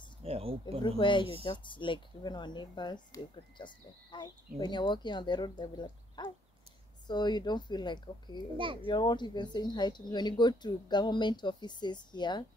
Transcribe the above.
Yeah, open and Everywhere you nice. just like, even our neighbors, they could just like hi. When you're walking on the road, they'll be like hi. So you don't feel like, okay, you're not even saying hi to me. When you go to government offices here,